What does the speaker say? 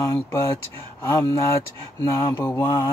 But I'm not number one.